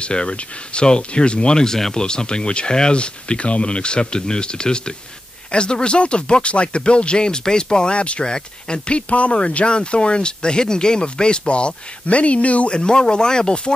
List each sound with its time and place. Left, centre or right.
0.0 s speech: left
2.9 s speech: left
12.7 s speech: left